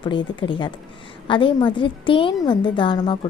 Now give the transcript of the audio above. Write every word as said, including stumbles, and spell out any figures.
கிடையாது. அதே மாதிரி தேன் வந்து தானமாக.